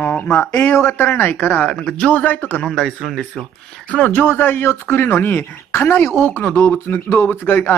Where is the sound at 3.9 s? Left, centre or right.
Centre.